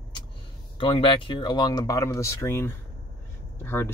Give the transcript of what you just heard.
Going back here along the bottom of the screen, they're hard to